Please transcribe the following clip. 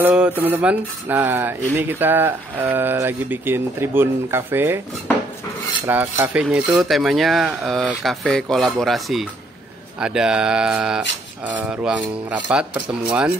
Halo teman-teman, nah ini kita lagi bikin Tribun Cafe. Kafenya itu temanya kafe kolaborasi. Ada ruang rapat pertemuan.